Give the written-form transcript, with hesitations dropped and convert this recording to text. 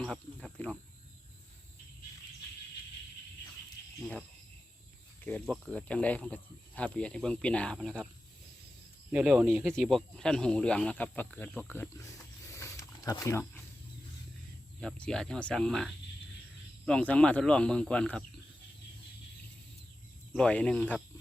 ครับครับพี่น้อง นี่ครับ เกิดบ่เกิดจังไดผมก็สิอัปเดตให้เบิ่งปีหน้าพุ่นนะครับ เร็วๆนี้คือสีบ่ท่านหูเรื่องแล้วครับว่าเกิดบ่เกิด ครับพี่น้อง ครับเสือที่เราสั่งมา ลองสั่งมาทดลองเบิ่งก่อนครับ100ครับ